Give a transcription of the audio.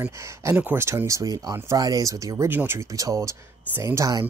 And of course, Tony Sweet on Fridays with the original Truth Be Told, same time.